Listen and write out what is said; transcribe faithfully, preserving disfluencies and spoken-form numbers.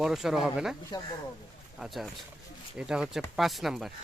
বড় সড়ো হবে না? বিশাল বড় হবে। আচ্ছা আচ্ছা, এটা হচ্ছে পাঁচ নাম্বার।